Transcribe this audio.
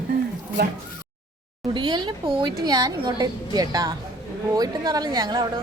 വാ. കുടിയലിന് പോയിട്ട് ഞാൻ ഇങ്ങോട്ട് എത്തിയേട്ടാ. പോയിട്ടെന്ന് പറഞ്ഞാൽ ഞങ്ങളവിടെ.